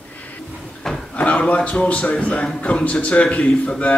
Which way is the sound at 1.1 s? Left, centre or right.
Left.